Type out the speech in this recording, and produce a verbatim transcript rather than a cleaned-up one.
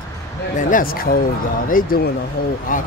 Man, that's cold, y'all. They doing the whole.